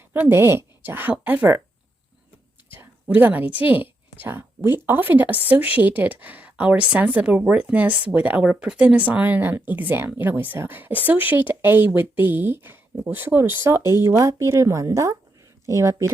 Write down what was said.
그런데 자, however, 자, 우리가 말이지, 자, we often associated our sense of worthiness with our performance on an exam 이라고 했어요. Associate A with B. 이거 숙어로서 A와 B를 뭐한다? A와 B를